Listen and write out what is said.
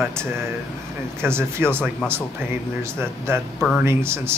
But because it feels like muscle pain, there's that burning sensation.